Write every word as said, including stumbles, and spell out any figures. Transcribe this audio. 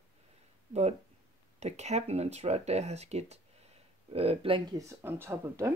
But the cabinets right there has get uh, blankets on top of them.